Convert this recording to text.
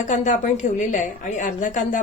कांदा आपण ठेवलेला आहे आणि अर्धा कांदा.